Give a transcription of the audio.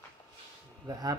The app.